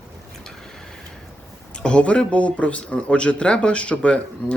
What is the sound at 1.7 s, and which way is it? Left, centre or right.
A man's voice, centre.